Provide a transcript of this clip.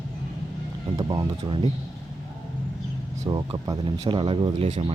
ఎంత బాగుందో చూడండి. సో ఒక 10 నిమిషాలు అలాగే వదిలేసామండి.